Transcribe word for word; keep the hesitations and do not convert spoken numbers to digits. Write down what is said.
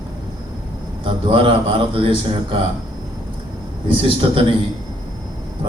తద్వారా భారతదేశం యొక్క విశిష్టతని.